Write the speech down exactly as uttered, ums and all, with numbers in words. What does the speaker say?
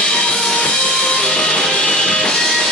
(no speech)